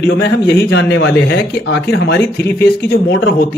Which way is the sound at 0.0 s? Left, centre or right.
Left.